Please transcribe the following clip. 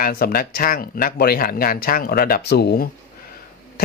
สำนักช่างนักบริหารงานช่างระดับสูง